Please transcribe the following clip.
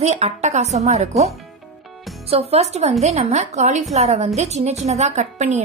அட்டகாசமா இருக்கும். So first வந்து நம்ம காலிஃப்ளவரை வந்து சின்ன சின்னதாக கட் பண்ணி